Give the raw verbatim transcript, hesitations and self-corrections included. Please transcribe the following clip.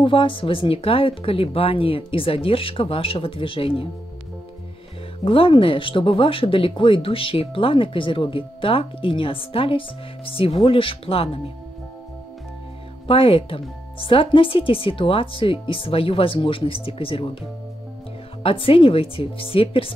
У вас возникают колебания и задержка вашего движения. Главное, чтобы ваши далеко идущие планы, Козероги, так и не остались всего лишь планами. Поэтому соотносите ситуацию и свои возможности, Козероги. Оценивайте все перспективы.